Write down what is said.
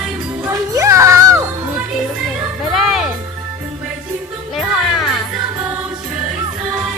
Về đây. Lấy hoa.